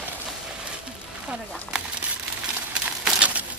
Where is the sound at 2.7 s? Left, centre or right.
Centre.